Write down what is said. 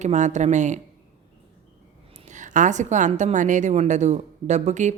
మాత్రమే. ఆశకు అంతం అనేది ఉండదు. డబ్బుకి.